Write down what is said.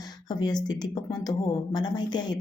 हवी असते. दीपक म्हणतो, हो, मला माहिती आहे.